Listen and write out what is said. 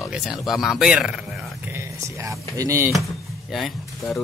Oke, jangan lupa mampir. Oke, siap. Ini ya baru.